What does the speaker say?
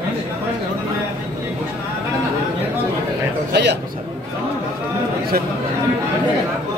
అయ్యా.